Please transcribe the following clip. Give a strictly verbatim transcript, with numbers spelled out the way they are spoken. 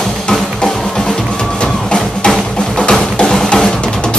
(no speech)